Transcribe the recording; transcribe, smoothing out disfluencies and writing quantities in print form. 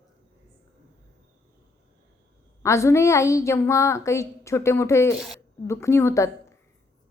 अजूनही आई जेव्हा काही छोटे मोठे दुखणी होतात.